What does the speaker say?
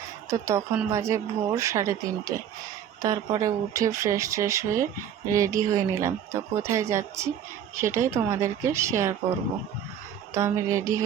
তো তখন বাজে ভোর 3:30। তারপরে উঠে ফ্রেশ ট্রেশ হয়ে রেডি হয়ে নিলাম। তো কোথায় যাচ্ছি সেটাই তোমাদেরকে শেয়ার করব। তো আমি রেডি।